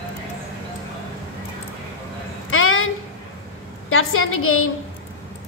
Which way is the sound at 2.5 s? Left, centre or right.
Left.